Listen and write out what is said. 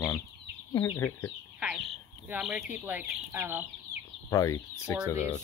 One. Hi. Yeah, I'm going to keep like, I don't know. Probably 6 of those.